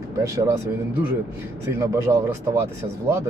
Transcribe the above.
Перший раз він дуже сильно бажав розставатися з владою.